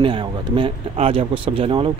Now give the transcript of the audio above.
आया होगा। तो मैं आज आपको समझाने वाला हूँ।